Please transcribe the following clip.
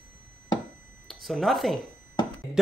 So nothing.